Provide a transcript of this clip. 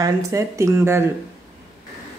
Answer திங்கள்.